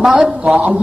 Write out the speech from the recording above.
Ba ít, còn ông.